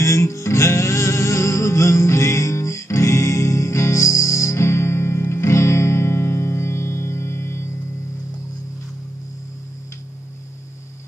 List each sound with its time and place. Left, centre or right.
0.0 s music: left